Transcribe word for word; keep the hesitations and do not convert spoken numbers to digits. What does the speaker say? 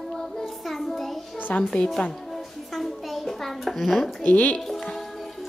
三杯。三杯半。三杯半。嗯哼，一。